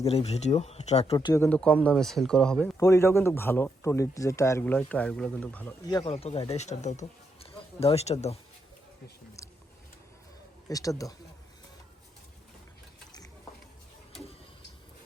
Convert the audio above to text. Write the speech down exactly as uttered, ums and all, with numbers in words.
এই ভিডিও ট্রাক্টরটিও কিন্তু কম দামে সেল করা হবে। ট্রলিটাও কিন্তু ভালো, ট্রলির যে টায়ারগুলো, টায়ারগুলো কিন্তু ভালো। ইয়া করো তো, গাড়িটা স্টার্ট দাও তো, দাও স্টার্ট দাও, স্টার্ট দাও।